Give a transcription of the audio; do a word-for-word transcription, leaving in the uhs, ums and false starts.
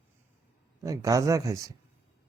গাঁজা খাইছে।